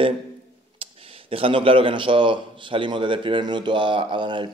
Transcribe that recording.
Dejando claro que nosotros salimos desde el primer minuto a ganar el